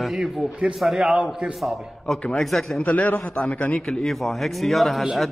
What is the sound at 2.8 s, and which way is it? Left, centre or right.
Speech, left.